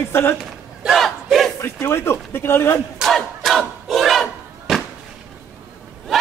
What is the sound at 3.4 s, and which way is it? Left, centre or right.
Battle cry, centre.